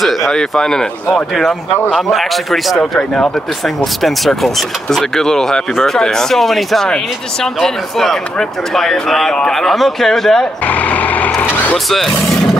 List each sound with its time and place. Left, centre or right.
0.0 s speech: centre
2.1 s a man's voice: centre
10.7 s speech: left
11.4 s vehicle: left